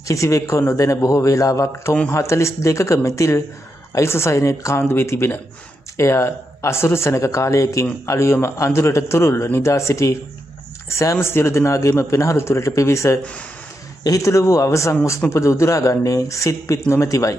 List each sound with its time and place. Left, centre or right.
0.1 s speech: left